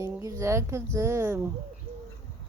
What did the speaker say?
Güzel kızım.